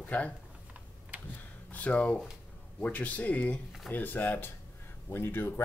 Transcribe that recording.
Okay? So what you see is that when you do a